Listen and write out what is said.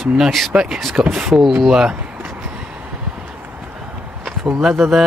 Some nice spec. It's got full leather there.